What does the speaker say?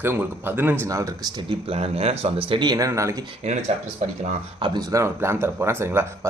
உங்களுக்கு 15 நாள் இருக்குது study plan. So அந்த ஸ்டடி என்னென்ன நாளைக்கு என்னென்ன சாப்டர்ஸ் படிக்கலாம் அப்படின்னு சொல்லி நான் ஒரு பிளான் தர போகிறேன், சரிங்களா?